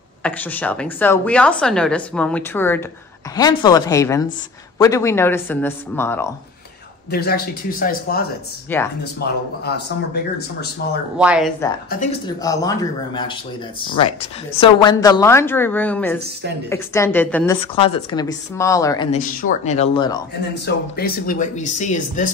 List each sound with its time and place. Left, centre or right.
0.2 s a woman's voice: centre
7.1 s speech: left
8.7 s a woman's voice: centre
9.2 s speech: left
11.1 s a woman's voice: centre
12.3 s speech: centre
17.7 s speech: centre
19.1 s speech: left
20.5 s speech: left